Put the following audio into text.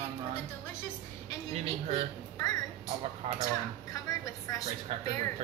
With a delicious and uniquely Eating her burnt avocado and covered with fresh rice crackers with berries.